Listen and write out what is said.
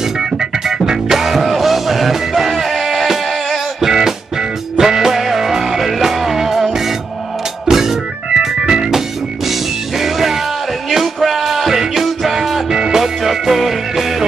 Got a hook and back from where I belong. You lied and you cried and you tried, but you couldn't get